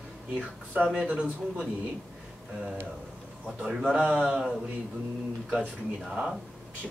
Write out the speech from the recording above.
이 흑삼에 들은 성분이 얼마나 우리 눈가 주름이나 피부